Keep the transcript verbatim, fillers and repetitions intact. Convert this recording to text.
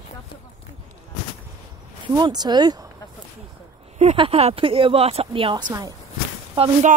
If you want to. That's what she said. Put it right up the arse, mate. But we can go.